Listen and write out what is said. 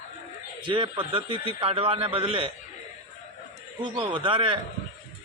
જે પદ્ધતિથી કાઢવાને બદલે ખૂબ વધારે.